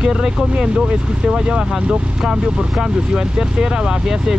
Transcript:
Que recomiendo es que usted vaya bajando cambio por cambio. Si va en tercera, baje a